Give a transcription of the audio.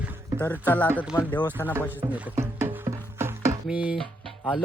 तर चला, आता तुम्हाला देवस्थानापाशीच नेतो. मी आलो.